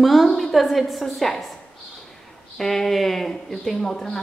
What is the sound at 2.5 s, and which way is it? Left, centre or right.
A woman's voice, centre.